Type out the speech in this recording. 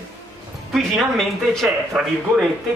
Qui finalmente c'è, tra virgolette,